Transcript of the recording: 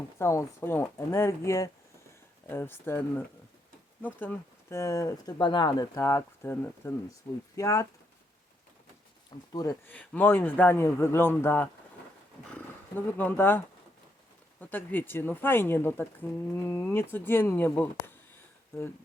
Całą swoją energię w ten, no w te banany, tak, w ten swój kwiat, który moim zdaniem wygląda, no tak wiecie, no fajnie, no tak niecodziennie, bo